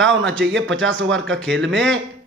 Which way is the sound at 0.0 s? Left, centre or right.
Right.